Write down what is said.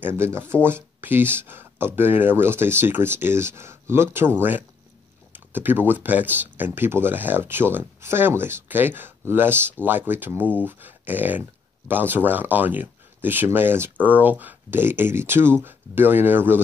And then the fourth piece of Billionaire Real Estate Secrets is look to rent to people with pets and people that have children. Families, okay? Less likely to move and bounce around on you. This your man's Earl, day 82, Billionaire Real